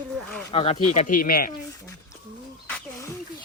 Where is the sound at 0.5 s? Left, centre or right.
Centre.